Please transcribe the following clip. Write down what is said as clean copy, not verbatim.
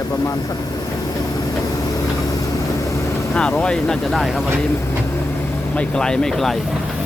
ประมาณสัก500น่าจะได้ครับวันนี้ ไม่ไกลไม่ไกล